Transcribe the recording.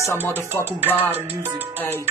Motherfucker ride music, ayy.